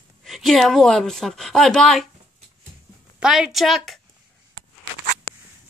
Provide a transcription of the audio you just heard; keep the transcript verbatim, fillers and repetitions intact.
Yeah, we'll have stuff. Alright, bye. Bye, Chuck.